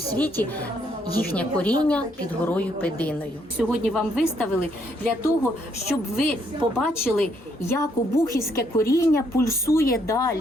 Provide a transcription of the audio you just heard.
Світі їхнє коріння під горою Пединою. Сьогодні вам виставили для того, щоб ви побачили, як обухівське коріння пульсує далі.